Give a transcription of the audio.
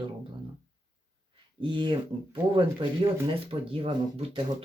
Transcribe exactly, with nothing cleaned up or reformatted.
Дороблено. І повен період несподіванок, будьте готові.